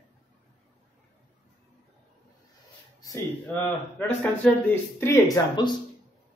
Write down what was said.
See, let us consider these three examples.